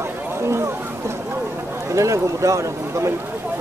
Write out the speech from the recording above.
Kinahanglan ko mudaon ang kamay.